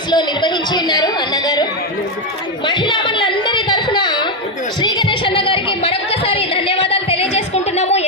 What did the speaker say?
లో నిర్వహించి ఉన్నారు అన్నగారు. మహిళా మనులందరి తరఫున శ్రీ గణేష్ అన్న గారికి మరొక్కసారి ధన్యవాదాలు తెలియజేసుకుంటున్నాము.